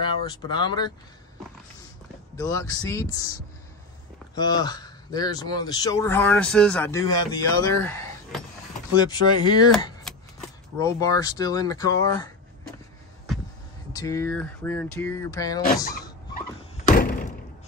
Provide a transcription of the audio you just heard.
Hour speedometer. Deluxe seats. There's one of the shoulder harnesses. I do have the other clips right here. Roll bar still in the car. Interior, rear interior panels.